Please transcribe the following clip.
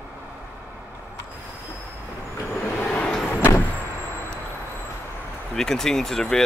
If we continue to the rear